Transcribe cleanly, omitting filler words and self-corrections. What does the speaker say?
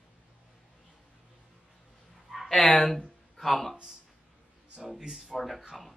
And commas. So this is for the comma.